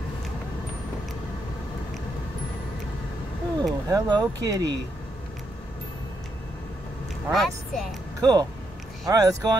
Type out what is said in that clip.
Oh, Hello Kitty. All right. That's it. Cool. All right, let's go on.